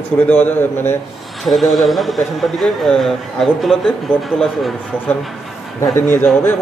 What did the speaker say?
ছুড়ে দেওয়া যাবে, মানে ছেড়ে দেওয়া যাবে না। তো পেশেন্ট পার্টিকে আগরতলাতে বটতলা শ্মশান ঘাটে নিয়ে যাওয়া হবে।